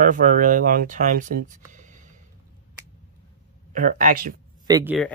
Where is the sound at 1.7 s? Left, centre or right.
Centre.